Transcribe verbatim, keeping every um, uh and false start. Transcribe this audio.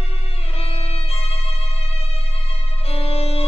(no speech)